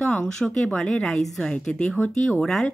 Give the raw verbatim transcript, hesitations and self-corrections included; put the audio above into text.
অংশকে বলে রাইজয়েড। দেহটি ওরাল।